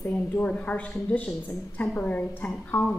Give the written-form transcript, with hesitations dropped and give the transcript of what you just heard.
They endured harsh conditions in temporary tent colonies.